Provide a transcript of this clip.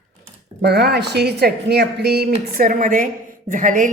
बघा, अशी ही चटणी आपली मिक्सरमध्ये झालेली.